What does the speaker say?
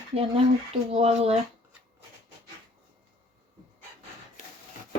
Я наготувала.